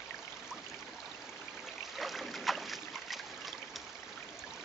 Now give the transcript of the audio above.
(no speech)